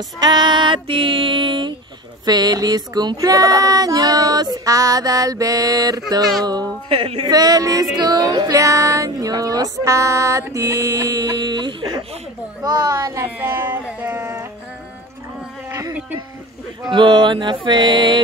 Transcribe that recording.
A ti. Feliz cumpleaños, Adalberto. Feliz cumpleaños a ti. Buona festa. Buona festa.